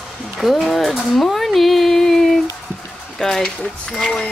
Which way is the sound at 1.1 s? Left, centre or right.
Centre.